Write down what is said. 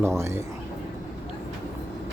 100.